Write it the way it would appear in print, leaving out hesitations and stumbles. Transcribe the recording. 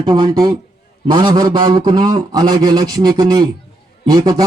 అటువంటి మనోహర్ బాబుకును అలాగే లక్ష్మికుని.